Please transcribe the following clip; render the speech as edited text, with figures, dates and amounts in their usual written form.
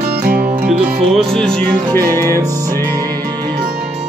to the forces you can't see.